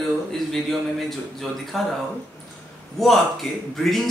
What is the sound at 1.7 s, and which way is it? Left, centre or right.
Speech, centre.